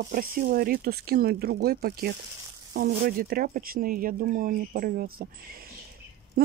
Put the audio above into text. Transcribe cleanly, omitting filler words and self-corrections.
Попросила Риту скинуть другой пакет. Он вроде тряпочный, я думаю, он не порвется. Ну,